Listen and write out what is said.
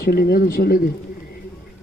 சொல்லி வேதம் சொல்லுது.